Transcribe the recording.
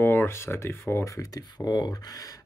34, 54.